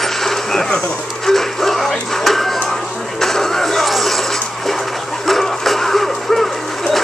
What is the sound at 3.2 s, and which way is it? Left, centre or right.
Music, centre.